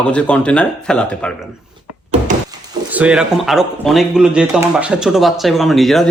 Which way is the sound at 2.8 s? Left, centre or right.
Centre.